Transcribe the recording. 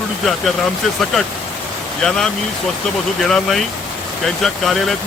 त्या रामसे सकट यांना मी स्वस्थ बसू देणार नाही. त्यांच्या कार्यालयात.